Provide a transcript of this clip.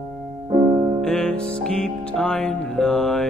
Es gibt ein Leid.